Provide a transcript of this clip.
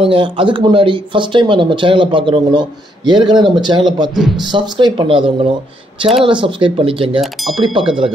அதுக்கு முன்னாடி ஃபஸ்ட் டைமாக நம்ம சேனலை பார்க்குறவங்களும் ஏற்கனவே நம்ம சேனலை பார்த்து சப்ஸ்கிரைப் பண்ணாதவங்களும் சேனலை சப்ஸ்கிரைப் பண்ணிக்கோங்க. அப்படி பக்கத்தில்.